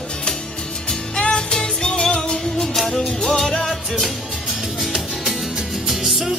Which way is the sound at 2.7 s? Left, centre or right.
Centre.